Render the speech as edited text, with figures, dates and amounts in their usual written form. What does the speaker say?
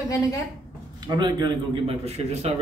You're gonna get? I'm not gonna go get my prescription. It's not.